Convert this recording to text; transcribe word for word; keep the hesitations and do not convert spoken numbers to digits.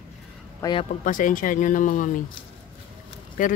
Kaya pagpasensya nyo na mga mi. Pero